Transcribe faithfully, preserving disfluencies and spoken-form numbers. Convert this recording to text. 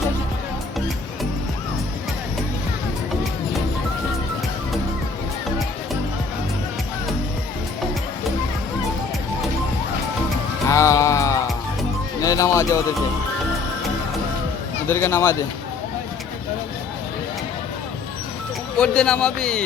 হ্যাঁ, নে, নামা দে ওদেরকে, ওদেরকে নামা দে, উপর দিয়ে নামাবি।